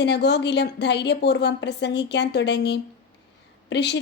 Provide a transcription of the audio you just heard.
സിനഗോഗിലും ധൈര്യപൂർവം പ്രസംഗിക്കാൻ തുടങ്ങി.